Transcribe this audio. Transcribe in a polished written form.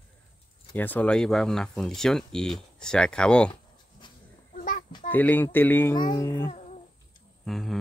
Ya solo ahí va una fundición y se acabó. Tilín, tilín.